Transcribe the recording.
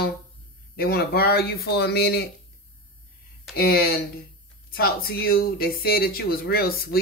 They want to borrow you for a minute and talk to you. They said that you was real sweet.